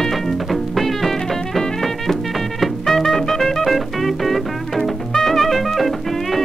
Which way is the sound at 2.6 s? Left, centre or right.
Centre.